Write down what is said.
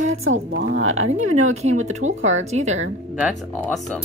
That's a lot. I didn't even know it came with the tool cards either. That's awesome.